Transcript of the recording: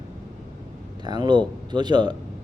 ทางโลกโซเชียล